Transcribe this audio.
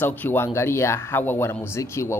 Ukiwaangalia hawa wanamuziki wa